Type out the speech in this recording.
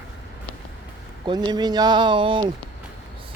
꽃님이 냐옹.